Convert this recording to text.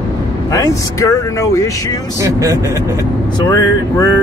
I ain't scared of no issues. So we're